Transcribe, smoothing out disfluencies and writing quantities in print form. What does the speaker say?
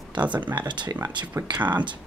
Doesn't matter too much if we can't.